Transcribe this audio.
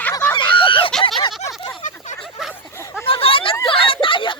Nabalot ko ata.